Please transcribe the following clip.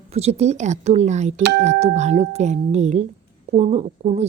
পুজোতে এত লাইটিং, এত ভালো প্যান্ডেল কোনো কোনো।